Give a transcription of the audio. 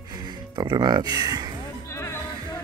Dobry mecz.